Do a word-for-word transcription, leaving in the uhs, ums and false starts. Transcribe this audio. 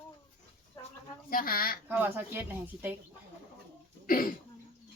เจ้าหา เขาว่าเสาเจ็ดในแห่งสิเต็ก